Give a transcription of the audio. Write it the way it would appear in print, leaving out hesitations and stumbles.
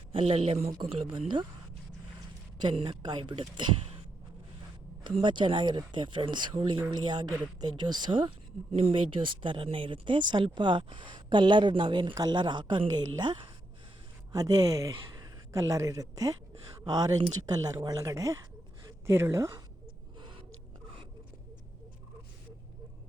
ಅಲ್ಲಲ್ಲೇ ಮೊಗ್ಗುಗಳು ಬಂದು ಚೆನ್ನಾಗಿ ಕಾಯಿ ಬಿಡುತ್ತೆ. ತುಂಬ ಚೆನ್ನಾಗಿರುತ್ತೆ ಫ್ರೆಂಡ್ಸ್. ಹುಳಿ ಹುಳಿಯಾಗಿರುತ್ತೆ ಜ್ಯೂಸು, ನಿಂಬೆ ಜ್ಯೂಸ್ ಥರನೇ ಇರುತ್ತೆ. ಸ್ವಲ್ಪ ಕಲ್ಲರು ನಾವೇನು ಕಲ್ಲರ್ ಹಾಕೋಂಗೆ ಇಲ್ಲ, ಅದೇ ಕಲ್ಲರ್ ಇರುತ್ತೆ. ಆರೆಂಜ್ ಕಲರ್ ಒಳಗಡೆ ತಿರುಳು.